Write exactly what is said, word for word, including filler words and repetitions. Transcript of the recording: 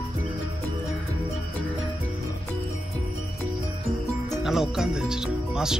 நல்லா உட்காந்து வச்சுட்டு மாஸ்டர்.